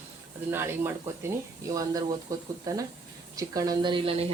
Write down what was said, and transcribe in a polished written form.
ಅದು ನಾಳೆಗೆ ಮಾಡ್ಕೋತೀನಿ. ಇವ ಅಂದ್ರೆ ಓದ್ಕೋತ ಕೂತಾನ. ಚಿಕ್ಕಣ್ಣ ಅಂದ್ರೆ ಇಲ್ಲ.